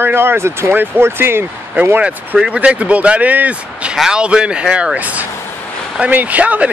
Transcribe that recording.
Artist of 2014, and one that's pretty predictable, that is Calvin Harris. I mean, Calvin